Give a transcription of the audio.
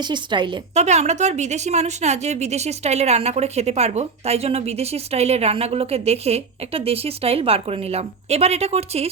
স্টাইলে। তবে আমরা তো আর বিদেশি মানুষ না যে বিদেশি স্টাইলে রান্না করে খেতে পারবো, তাই জন্য বিদেশি স্টাইলের রান্নাগুলোকে দেখে একটা দেশি স্টাইল বার করে নিলাম। এবার এটা করছি।